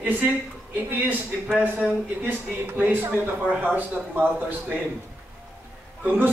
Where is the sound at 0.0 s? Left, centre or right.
Right.